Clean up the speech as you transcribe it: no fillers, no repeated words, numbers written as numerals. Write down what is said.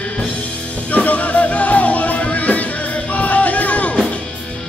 Don't let no one reason for you.